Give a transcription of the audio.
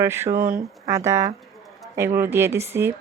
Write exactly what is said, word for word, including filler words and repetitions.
রসুন, আদা এগুলো দিয়ে দিছি।